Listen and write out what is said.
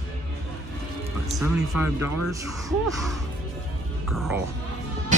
But $75? Whew, girl.